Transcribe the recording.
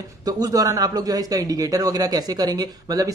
तो उस दौरान आप लोग जो है इसका इंडिकेटर वगैरह कैसे करेंगे, मतलब।